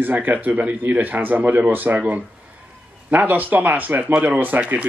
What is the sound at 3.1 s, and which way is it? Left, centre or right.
Speech, right.